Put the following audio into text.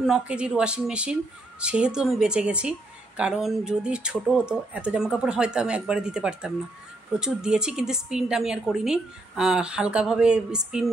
9 কেজির washing machine, সেহেতু আমি বেঁচে গেছি, কারণ যদি ছোট হতো এত জামাকাপড় হয়তো আমি একবারে দিতে পারতাম না। প্রচুর দিয়েছি, কিন্তু স্পিনটা আমি আর করিনি, হালকাভাবে স্পিন।